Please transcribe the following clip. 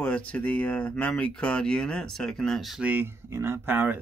To the memory card unit so it can actually, you know, power.